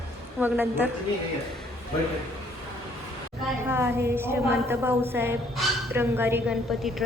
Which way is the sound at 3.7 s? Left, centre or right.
Centre.